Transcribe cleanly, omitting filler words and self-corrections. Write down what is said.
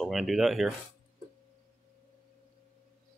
So we're going to do that here.